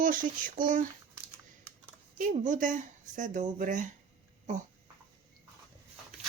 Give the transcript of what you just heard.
Ложечку. І буде все добре. О.